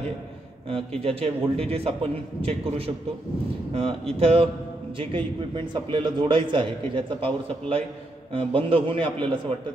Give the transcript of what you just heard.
की ज्याचे व्होल्टेजेस आपण चेक करू शकतो. इथं जे काही इक्विपमेंट्स आपल्याला जोडायचं आहे की ज्याचा पॉवर सप्लाय बंद होऊ नये आपल्याला असं वाटतं.